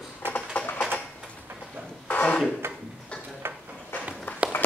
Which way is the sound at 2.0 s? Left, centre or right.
Left.